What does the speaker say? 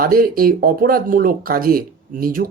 তাদের এই অপরাধমূলক কাজে নিযুক্ত।